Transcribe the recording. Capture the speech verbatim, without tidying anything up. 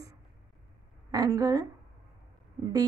Angle D.